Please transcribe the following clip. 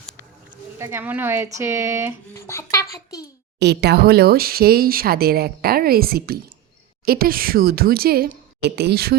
এটা কেমন হয়েছে? ফাটাফাটি। এটা হলো সেই স্বাদের একটা রেসিপি। এটা শুধু যে এতেই।